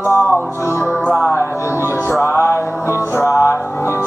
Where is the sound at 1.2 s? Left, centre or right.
Left.